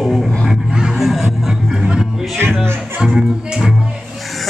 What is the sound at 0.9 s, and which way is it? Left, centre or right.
Music, centre.